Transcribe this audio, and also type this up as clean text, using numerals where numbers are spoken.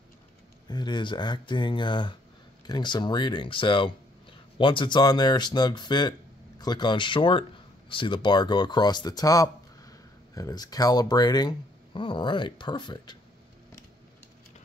It is acting, getting some reading. So once it's on there, snug fit, click on short, see the bar go across the top. That is calibrating. All right, perfect.